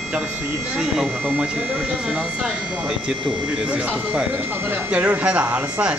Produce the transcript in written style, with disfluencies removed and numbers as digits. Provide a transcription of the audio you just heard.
加到11。 How much efficiency now? 82. This is too high. Yeah? 电流太大了，三。